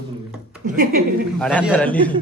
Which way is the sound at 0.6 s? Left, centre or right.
Right.